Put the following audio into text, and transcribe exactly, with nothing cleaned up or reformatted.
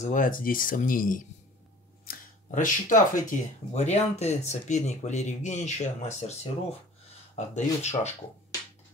Вызывает здесь сомнений. Рассчитав эти варианты, соперник Валерия Евгеньевича, мастер Серов, отдает шашку.